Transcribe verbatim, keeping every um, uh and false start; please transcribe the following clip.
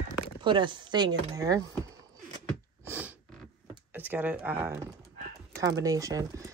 Put a thing in there. It's got a uh, combination.